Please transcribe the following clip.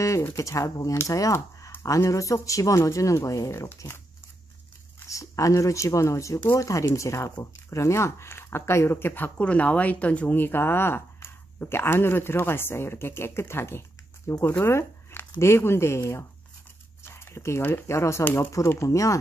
이렇게 잘 보면서요. 안으로 쏙 집어넣어 주는 거예요. 이렇게 안으로 집어넣어 주고 다림질하고, 그러면 아까 이렇게 밖으로 나와 있던 종이가 이렇게 안으로 들어갔어요. 이렇게 깨끗하게. 요거를 네 군데예요. 자, 이렇게 열어서 옆으로 보면.